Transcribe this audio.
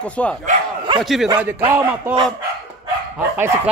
Com sua atividade. Calma, top. Rapaz, esse cara.